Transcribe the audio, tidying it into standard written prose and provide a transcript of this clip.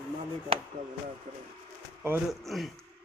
मालिक आपका भला करे। और।